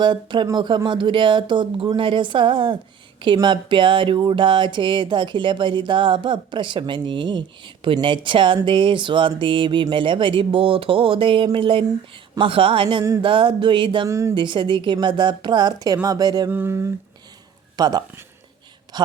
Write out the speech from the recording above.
പ്രമുഖമധുര ത്വദ്ഗുണരസാത് കിമപ്യാരൂഢാ ചേതഖിലപരിതാപപ്രശമനി പുനഃശാന്തേ സ്വാന്തേ വിമലപരിബോധോദയമിളൻ മഹാനന്ദാദ്വൈതം ദിശതി കിമത പ്രാർത്ഥ്യമപരം. പദം.